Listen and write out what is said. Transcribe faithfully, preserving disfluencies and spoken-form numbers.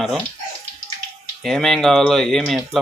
ఏమేం కావాలో, ఏమి ఎట్లా.